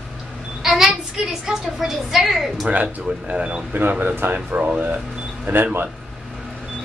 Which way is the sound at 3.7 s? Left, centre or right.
Right.